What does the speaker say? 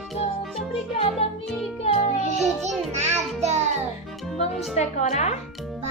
Muito obrigada, amiga. De nada. Vamos decorar?